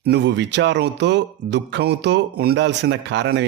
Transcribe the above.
నువ్వు విచారంతో దుఃఖంతో ఉండాల్సిన కారణం.